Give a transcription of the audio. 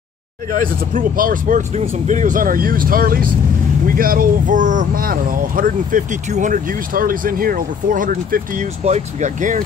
Hey guys, it's Approval Powersports doing some videos on our used Harleys. We got over, I don't know, 150, 200 used Harleys in here, over 450 used bikes. We got guaranteed.